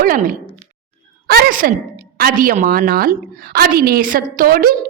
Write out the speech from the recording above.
தோழமை. அரசன் அதியமானால் அதிநேசத்தோடு.